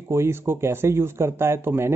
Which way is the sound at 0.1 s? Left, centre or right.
Right.